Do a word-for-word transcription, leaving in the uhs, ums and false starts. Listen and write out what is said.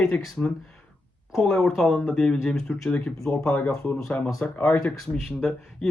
Y T kısmının kolay orta alanında diyebileceğimiz, Türkçedeki zor paragraf sorunu saymazsak A Y T kısmı içinde.